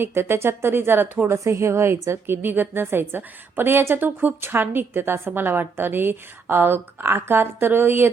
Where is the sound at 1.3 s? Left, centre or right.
Right.